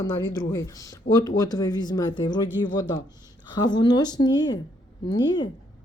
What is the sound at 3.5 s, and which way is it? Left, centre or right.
Speech, centre.